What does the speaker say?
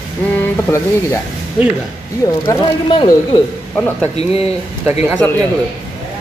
Tebelan iki ya. Oh iya ta? Iya, karena iki mang lho, iki lho, ono dagingnya, daging asapnya iki lho.